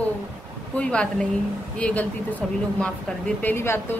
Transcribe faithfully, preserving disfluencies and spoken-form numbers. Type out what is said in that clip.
कोई बात नहीं, ये गलती तो सभी लोग माफ़ कर दे। पहली बात तो।